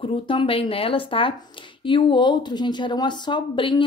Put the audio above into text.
cru também nelas, tá? E o outro, gente, era uma sobrinha.